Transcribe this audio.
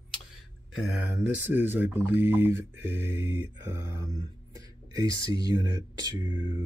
And this is, I believe, a AC unit to